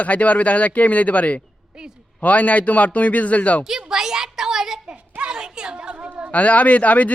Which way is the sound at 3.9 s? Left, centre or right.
Centre.